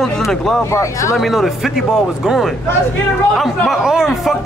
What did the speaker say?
Was in the glove box to let me know the 50 ball was going. My arm fucked.